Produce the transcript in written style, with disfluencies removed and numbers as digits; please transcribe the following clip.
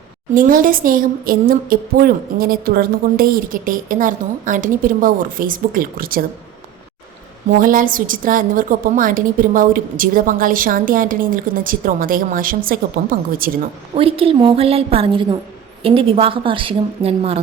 നിങ്ങളുടെ സ്നേഹം എന്നും എപ്പോഴും ഇങ്ങനെ തുടർന്നുകൊണ്ടേയിരിക്കട്ടെ എന്നായിരുന്നു ആന്റണി പെരുമ്പാവൂർ ഫേസ്ബുക്കിൽ കുറിച്ചത്. മോഹൻലാൽ, സുചിത്ര എന്നിവർക്കൊപ്പം ആന്റണി പെരുമ്പാവൂരും ജീവിത പങ്കാളി ശാന്തി ആന്റണി നിൽക്കുന്ന ചിത്രവും അദ്ദേഹം ആശംസയ്ക്കൊപ്പം പങ്കുവച്ചിരുന്നു. ഒരിക്കൽ മോഹൻലാൽ പറഞ്ഞിരുന്നു, എന്റെ വിവാഹ വാർഷികം ഞാൻ മറന്നു.